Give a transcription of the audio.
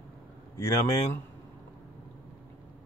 You know what I mean?